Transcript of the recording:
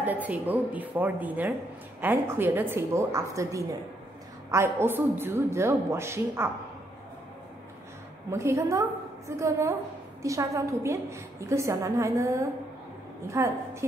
The table before dinner and clear the table after dinner. I also do the washing up. 我们可以看到这个呢，第三张图片，一个小男孩呢，你看。